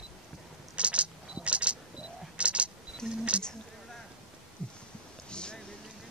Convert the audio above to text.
छ।